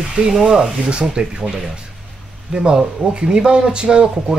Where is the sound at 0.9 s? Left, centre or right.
Right.